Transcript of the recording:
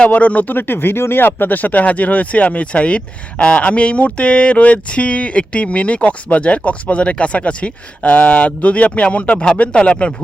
আবারও নতুন একটি ভিডিও নিয়ে আপনাদের সাথে হাজির হয়েছি আমি সাঈদ। আমি এই মুহূর্তে রয়েছি একটি মিনি কক্সবাজারের কাছাকাছি। যদি আপনি এমনটা ভাবেন তাহলে আপনার